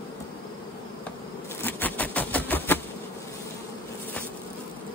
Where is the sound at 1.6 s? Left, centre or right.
Centre.